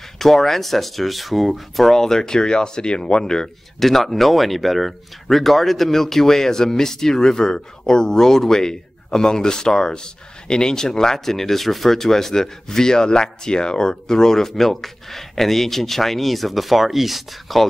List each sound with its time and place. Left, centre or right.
0.2 s speech: centre
2.0 s speech: centre
3.8 s speech: centre